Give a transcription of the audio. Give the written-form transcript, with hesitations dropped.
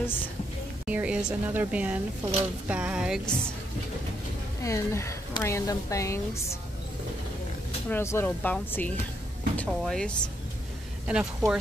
Here is another bin full of bags and random things. One of those little bouncy toys. And of course,